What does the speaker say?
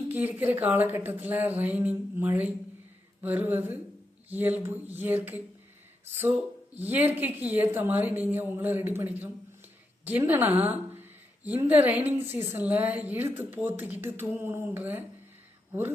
இன்னைக்கு இருக்கிற காலகட்டத்தில் ரைனிங் மழை வருவது இயல்பு, இயற்கை. ஸோ இயற்கைக்கு ஏற்ற மாதிரி நீங்கள் உங்களை ரெடி பண்ணிக்கணும். என்னென்னா, இந்த ரைனிங் சீசனில் இழுத்து போத்திக்கிட்டு தூங்கணுன்ற ஒரு